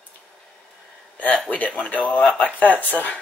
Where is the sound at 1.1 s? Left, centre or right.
Left.